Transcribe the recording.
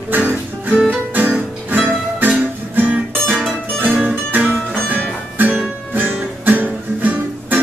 (no speech)